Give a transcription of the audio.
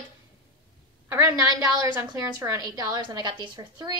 Around $9 on clearance for around $8, and I got these for $3.